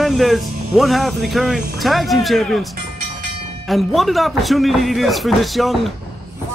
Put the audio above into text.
Mendez, one half of the current tag team champions. And what an opportunity it is for this young